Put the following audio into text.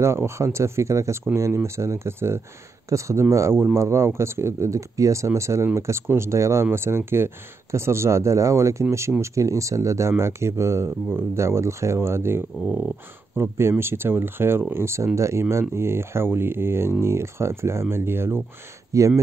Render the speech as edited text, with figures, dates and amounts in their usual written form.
واخا انت الفكرة كتكون يعني مثلا كتخدمها أول مرة ديك بياسه مثلا ما كتكونش دايرة، مثلا كترجع دالعه، ولكن ماشي مشكل، الإنسان لا دعا معك بدعوة الخير وهذه، وربي يعمل شي تأويل الخير. والإنسان دائما يحاول يعني في العمل ديالو يعمل.